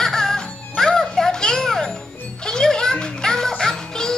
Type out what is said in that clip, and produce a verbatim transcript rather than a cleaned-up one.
Uh-oh, Elmo fell down. Can you help Elmo up, please?